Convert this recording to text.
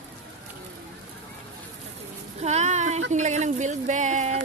Hi! Ang laki ng bilbel.